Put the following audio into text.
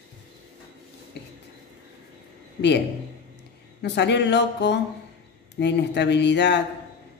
Bien, nos salió el loco, la inestabilidad.